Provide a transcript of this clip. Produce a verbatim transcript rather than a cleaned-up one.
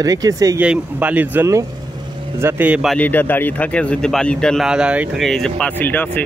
রেখেছে এই বালির জন্যে, যাতে এই বালিটা দাঁড়িয়ে থাকে। যদি বালিটা না দাঁড়িয়ে থাকে, এই যে পাঁচিলটা আছে।